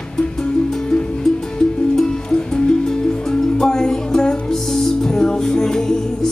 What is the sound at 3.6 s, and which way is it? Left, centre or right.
Music, centre.